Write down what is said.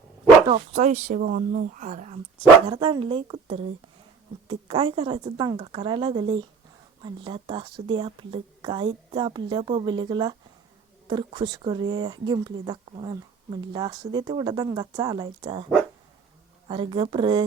टॉपचा विषय भावांनो. अरे, आमच्या घरात आणलंय कुत्रं, मग ते काय करायचं, दंगा करायला लागले. म्हणलं आता असू दे, आपलं काय तर आपल्या पब्लिकला तर खुश करूया गेम प्ले दाखवून. म्हणलं असू दे, तेवढा दंगा चालायचा. अरे गप रे.